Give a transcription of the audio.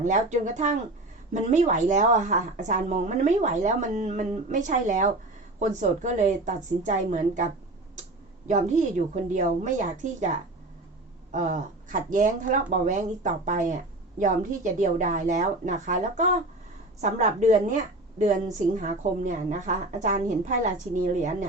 แล้วจนกระทั่งมันไม่ไหวแล้วอะค่ะอาจารย์มองมันไม่ไหวแล้วมันไม่ใช่แล้ว คนโสดก็เลยตัดสินใจเหมือนกับ ยอมที่จะอยู่คนเดียวไม่อยากที่จะ ขัดแย้งทะเลาะเบาะแว้งอีกต่อไปอ่ะยอมที่จะเดียวดายแล้วนะคะ แล้วก็ สำหรับเดือนเนี้ยเดือนสิงหาคมเนี่ยนะคะ อาจารย์เห็นไพ่ราชินีเหรียญเนี่ย